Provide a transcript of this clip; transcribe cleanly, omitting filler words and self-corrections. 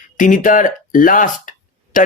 তিনি তার লাস্ট।